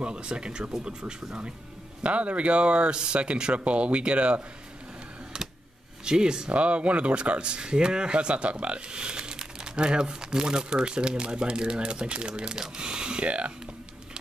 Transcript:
Well, the second triple, but first for Donnie. Ah, there we go. Our second triple. We get a... Jeez. One of the worst cards. Yeah. Let's not talk about it. I have one of her sitting in my binder, and I don't think she's ever going to go. Yeah.